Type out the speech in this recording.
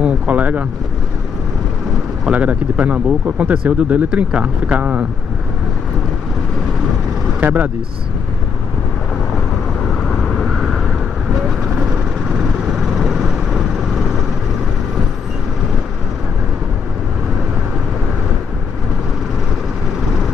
Um colega daqui de Pernambuco, aconteceu de dele trincar, ficar quebradiço.